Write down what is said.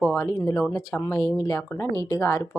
ఇందులో ఉన్న చెమ్మ ఏమీ లేకుండా నీట్గా ఆరిపోవాలి.